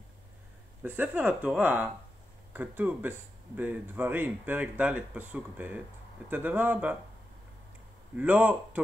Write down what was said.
בספר התורה כתוב בדברים, פרק ד' פסוק ב', את הדבר הבא: לא.